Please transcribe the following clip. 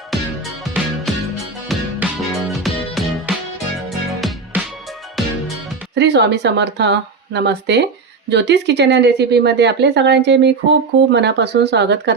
Shri Swami Samarth. Namaste. Jyotish kitchen and रेसिपीमध्ये आपले सगळ्यांचे मी खूप खूप मनापासून स्वागत करते.